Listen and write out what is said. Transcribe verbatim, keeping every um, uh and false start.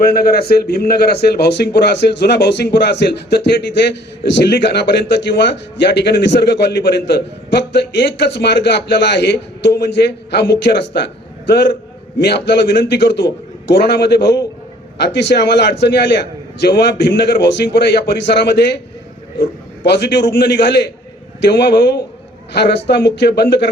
नगर असेल, भीमनगर असेल, भावसिंगपुरा असेल, जुना भावसिंगपुरा असेल, तर थेट इथे शिल्लीखानापर्यंत किंवा या ठिकाणी निसर्ग कॉलनीपर्यंत फक्त एकच मार्ग आपल्याला आहे, तो म्हणजे हा मुख्य रस्ता. तर मी आपल्याला विनंती करतो, कोरोनामध्ये भाऊ अतिशय आम्हाला अडचणी आल्या. जेव्हा भीमनगर, भावसिंगपुरा या परिसरामध्ये पॉझिटिव्ह रुग्ण निघाले, तेव्हा भाऊ हा रस्ता मुख्य बंद करण्यात.